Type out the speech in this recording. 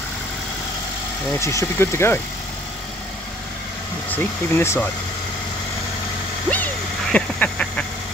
And she should be good to go. See, even this side. Whee!